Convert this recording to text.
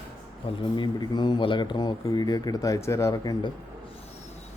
പലരും മീൻ പിടിക്കണതും വല കെട്ടണതും ഒക്കെ വീഡിയോ ഒക്കെ എടുത്ത് അയച്ചു തരാറൊക്കെ ഉണ്ട്.